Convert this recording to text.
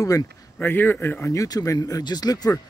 And right here on YouTube, and just look for